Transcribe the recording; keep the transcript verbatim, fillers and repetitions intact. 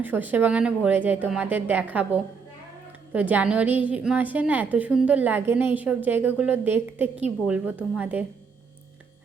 সর্ষে বাগানে ভরে যায়, তোমাদের দেখাবো। তো জানুয়ারি মাসে না এত সুন্দর লাগে না এইসব জায়গাগুলো দেখতে, কি বলবো তোমাদের।